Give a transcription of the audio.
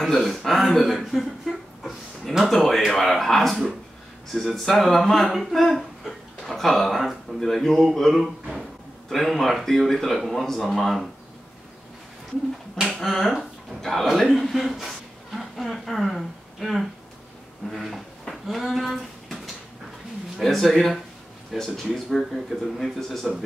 Ándale, ándale. Y no te voy a llevar al hospital. Si se te sale la mano, I'll call Alan. I'll be like, "Yo, Adam, trae un martillo, ahorita le acomodas la mano." Cálale. Esa, mira, esa cheeseburger que te comiste, esa.